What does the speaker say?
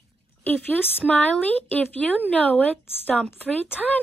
If you smiley, if you know it, stomp 3 times.